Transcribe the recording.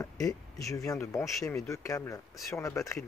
Et je viens de brancher mes deux câbles sur la batterie de